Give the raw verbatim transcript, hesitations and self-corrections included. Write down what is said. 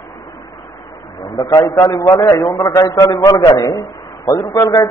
వంద కాగితాలు ఇవ్వాలి, ఐదు వందల కాగితాలు ఇవ్వాలి, కానీ పది రూపాయల కాగితాలు.